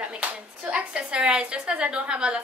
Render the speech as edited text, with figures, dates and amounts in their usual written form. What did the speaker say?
That makes sense. To accessorize, just because I don't have a lot